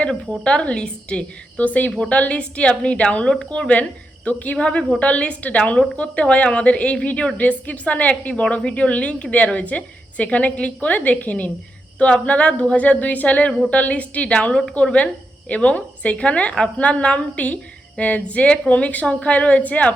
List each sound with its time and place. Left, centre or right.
0.4 s a woman's voice: centre
4.5 s a woman's voice: centre